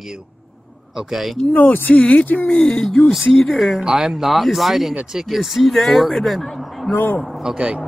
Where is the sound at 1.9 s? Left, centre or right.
Left.